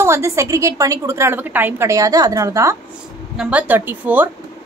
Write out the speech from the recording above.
வந்து செக்ரிகேட் பண்ணி கொடுக்குற அளவுக்கு டைம் கிடையாது, அதனால தான். நம்பர் 34.